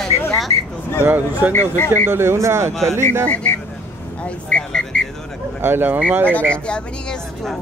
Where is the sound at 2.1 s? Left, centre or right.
Right.